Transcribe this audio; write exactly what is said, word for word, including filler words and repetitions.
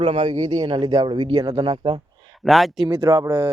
Problem આવી ગઈ હતી, એના લીધે આપણે વિડીયો નહોતા નાખતા. અને આજથી મિત્રો આપણે.